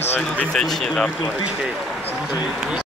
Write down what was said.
No, zbytečně zapl. Počkej.